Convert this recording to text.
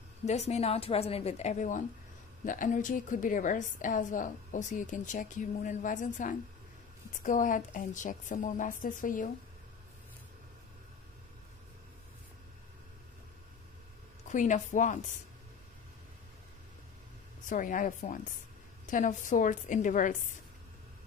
This may not resonate with everyone. The energy could be reversed as well. Also, you can check your moon and rising sign. Let's go ahead and check some more messages for you. Queen of Wands. Sorry, Knight of Wands. Ten of Swords in reverse.